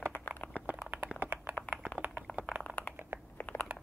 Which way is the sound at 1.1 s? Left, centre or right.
Right.